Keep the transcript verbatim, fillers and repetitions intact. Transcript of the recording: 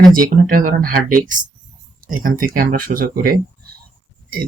যে কোনো একটা ধরেন হার্ড ডিস্ক, এখান থেকে আমরা সোজা করে।